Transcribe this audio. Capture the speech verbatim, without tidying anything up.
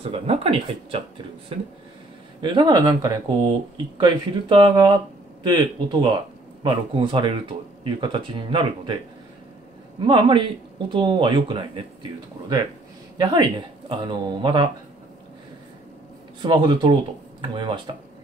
が中に入っちゃってるんですよね。だからなんかね、こう、一回フィルターがあって、音が、まあ、録音されるという形になるので、まあ、あんまり音は良くないねっていうところで、やはりね、あの、また、スマホで撮ろうと思いました。